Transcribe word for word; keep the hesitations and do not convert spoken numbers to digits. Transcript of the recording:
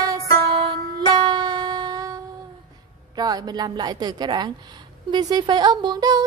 Son La. Rồi mình làm lại từ cái đoạn vì gì phải ôm buồn đau.